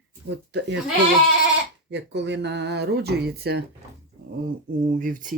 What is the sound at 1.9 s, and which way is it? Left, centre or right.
Speech, right.